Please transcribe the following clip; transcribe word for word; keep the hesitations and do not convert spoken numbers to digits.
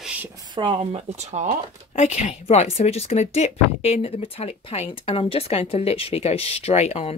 From the top. Okay, right, so we're just gonna dip in the metallic paint and I'm just going to literally go straight on.